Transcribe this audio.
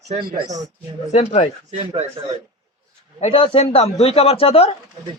Same price. Same price. Same price. এটাও same দাম, দুই কাভার চাদর।